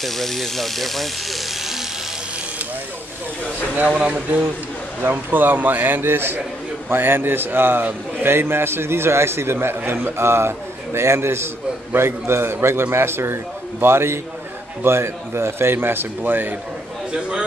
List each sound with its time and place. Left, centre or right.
0.0 s speech: centre
3.7 s speech: right
5.1 s a man's voice: right